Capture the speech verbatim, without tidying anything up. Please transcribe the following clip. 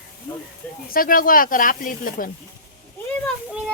सगळं गोळा करा आपल्या इथलं पण.